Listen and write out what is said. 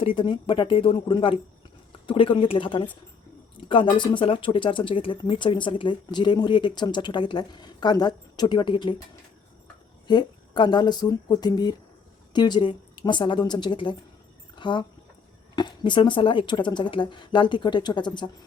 तर इथं मी बटाटे दोन उकडून बारीक तुकडे करून घेतलेत हातानेच. कांदा लसूण मसाला छोटे 4 चमचे घेतलेत. मीठ चवीनुसार घेतले. जिरे मोहरी एक एक चमचा छोटा घेतला आहे. कांदा छोटी वाटी घेतली. हे कांदा, लसूण, कोथिंबीर, तीळ, जिरे मसाला 2 चमचे घेतला आहे. हा मिसळ मसाला एक छोटा चमचा घेतला आहे. लाल तिखट एक छोटा चमचा.